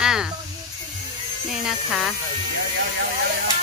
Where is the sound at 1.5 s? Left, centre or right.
Centre.